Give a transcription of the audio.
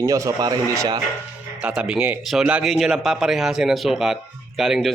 Nyo. So para hindi siya tatabingi. So lagi nyo lang paparehasin ng sukat galing dun.